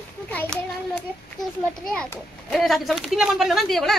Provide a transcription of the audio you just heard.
खाइदिएर मात्रै जुस मात्रै आएको। ए साथी, सबै तिमीलाई मन परेन होला नि, दिएको होला।